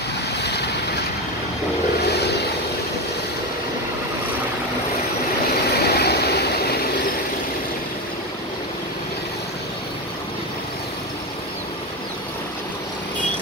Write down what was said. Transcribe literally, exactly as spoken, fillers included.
(no speech)